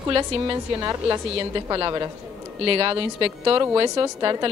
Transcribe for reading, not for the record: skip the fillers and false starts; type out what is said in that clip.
Sin mencionar las siguientes palabras: legado, inspector, huesos, tarta.